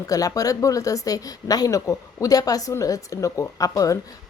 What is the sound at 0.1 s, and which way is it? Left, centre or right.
A woman's voice, left.